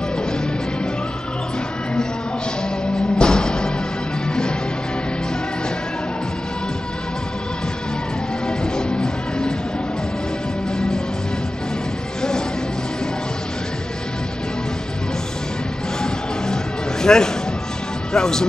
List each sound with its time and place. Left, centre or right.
3.2 s music: centre
8.5 s music: centre
12.2 s music: centre
17.0 s speech: centre
18.1 s music: centre